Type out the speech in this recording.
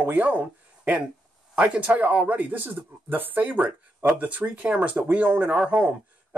We own, and I can tell you already, this is the favorite of the three cameras that we own in our home.